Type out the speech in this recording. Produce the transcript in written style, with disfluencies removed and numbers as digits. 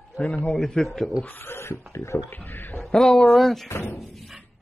And how is it? Oh shit, it's okay. Hello, Orange.